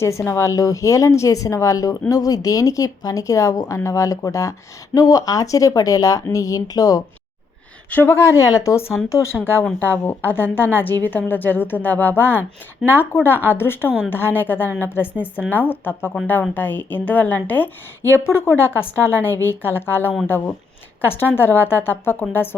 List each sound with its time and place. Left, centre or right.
0.0 s a woman's voice: left
8.0 s a woman's voice: left
18.3 s a woman's voice: left